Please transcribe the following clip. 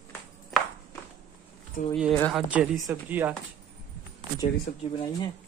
तो ये रहा जरी सब्जी, आज जरी सब्जी बनाई है।